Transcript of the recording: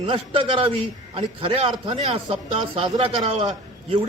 नष्ट करावी आणि खऱ्या अर्थाने हा सप्ताह साजरा करावा एवढी.